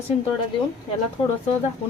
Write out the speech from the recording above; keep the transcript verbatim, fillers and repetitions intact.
शिंतोडा देऊन याला थोडंसं झाकून.